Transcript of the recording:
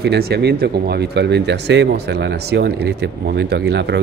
Financiamiento, como habitualmente hacemos en la Nación, en este momento aquí en la provincia.